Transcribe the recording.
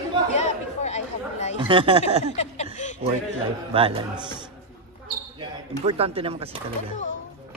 Yeah, before I have life. Work-life balance. Importante naman kasi talaga.